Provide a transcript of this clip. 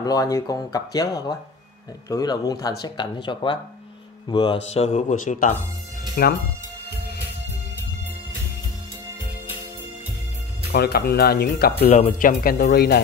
Loa như con cặp chéo thôi các bác. Chủ yếu là vuông thành sát cạnh cho các bác vừa sở hữu vừa sưu tầm ngắm. Còn cặp những cặp L100 Canterbury này.